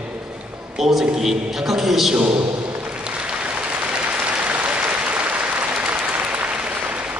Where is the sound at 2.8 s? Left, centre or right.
Right.